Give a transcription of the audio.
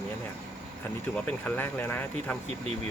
นี้เนี่ยคันนี้ถือว่าเป็นคันแรกเลยนะที่ทำคลิปรีวิว